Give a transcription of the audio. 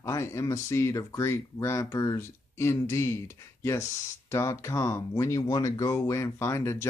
I am a seed of great rappers indeed. Yes.com. When you want to go and find a job.